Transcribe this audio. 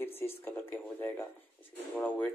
फिर से इस कलर के हो जाएगा। इसलिए थोड़ा वेट।